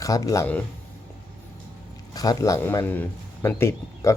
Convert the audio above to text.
คลัตช์หลังมันติดก็